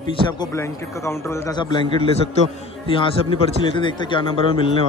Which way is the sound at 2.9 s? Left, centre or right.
Centre.